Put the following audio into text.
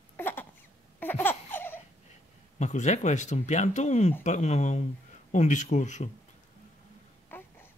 Ma cos'è questo? Un pianto o un discorso?